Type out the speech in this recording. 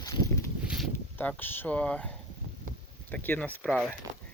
Так що такі на справи.